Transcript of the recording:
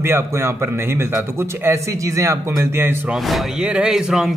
भी आपको यहाँ पर नहीं मिलता। तो कुछ ऐसी चीजें आपको मिलती हैं इस रोम। और ये रहे इस रोम।